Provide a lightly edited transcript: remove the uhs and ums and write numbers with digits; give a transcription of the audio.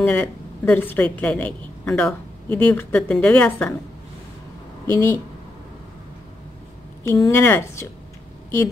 ഇങ്ങനെ ഇതൊരു സ്ട്രെയിറ്റ് ലൈനായി കണ്ടോ. ഇത് ഈ വൃത്തത്തിന്റെ വ്യാസമാണ്. ഇനി ഇങ്ങനെ വരച്ചു.